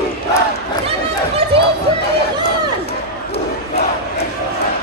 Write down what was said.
Demokratie für Iran!